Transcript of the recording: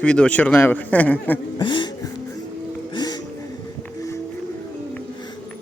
Відео черневих.